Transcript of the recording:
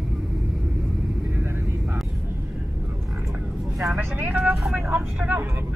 Dames en heren, welkom in Amsterdam.